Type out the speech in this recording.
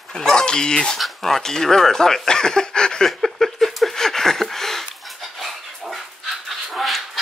And Rocky, Rocky, River, stop it.